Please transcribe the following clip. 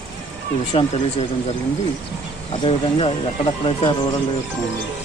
ఈ విషయాన్ని తెలియజేయడం జరిగింది. అదేవిధంగా ఎక్కడెక్కడైతే రూరల్.